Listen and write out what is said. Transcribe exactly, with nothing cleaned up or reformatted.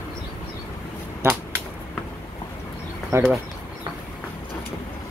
Nào. Rồi được rồi.